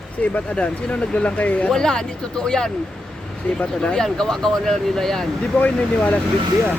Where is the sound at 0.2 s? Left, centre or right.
Left.